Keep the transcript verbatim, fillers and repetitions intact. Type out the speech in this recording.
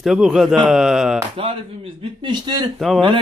İşte bu kadar. Tarifimiz bitmiştir. Tamam.